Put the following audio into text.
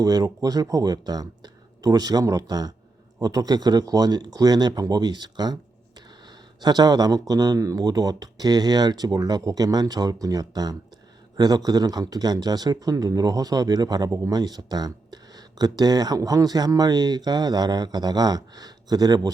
외롭고 슬퍼 보였다. 도로시가 물었다. 어떻게 그를 구해낼 방법이 있을까? 사자와 나무꾼은 모두 어떻게 해야 할지 몰라 고개만 저을 뿐이었다. 그래서 그들은 강둑에 앉아 슬픈 눈으로 허수아비를 바라보고만 있었다. 그때 황새 한 마리가 날아가다가 그들의